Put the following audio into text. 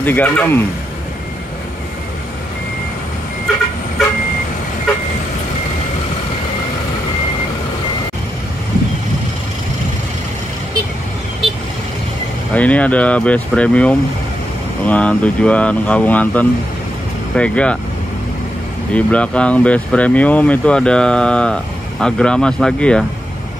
36. Nah, ini ada base premium dengan tujuan Kawunganten Vega. Di belakang base premium itu ada Agramas lagi ya.